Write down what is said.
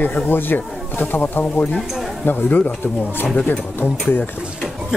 150円、豚玉卵入りなんかいろいろあっても300円とか、とんぺい焼きとか。